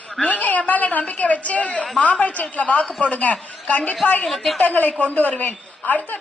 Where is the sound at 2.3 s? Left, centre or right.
Left.